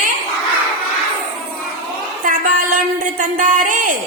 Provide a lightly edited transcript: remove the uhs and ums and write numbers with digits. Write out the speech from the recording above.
தபால் ஒன்று தந்தாரு.